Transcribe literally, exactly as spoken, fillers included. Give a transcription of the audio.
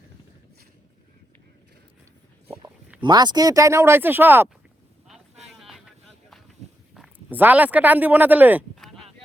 মাছ কি টাইনা উড়াইছে সব? জাল আজকে টান দিব না তাহলে?